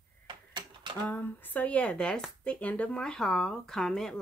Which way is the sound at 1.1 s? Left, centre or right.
Left.